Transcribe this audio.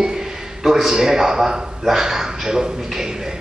Dove si venerava l'arcangelo Michele.